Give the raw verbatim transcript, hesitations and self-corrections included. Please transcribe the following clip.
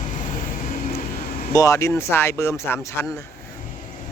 บ่อดินทรายเบิร์มสามชั้นนะ